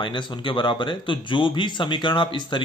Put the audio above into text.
-1 के बराबर है। तो जो भी समीकरण आप इस तरीके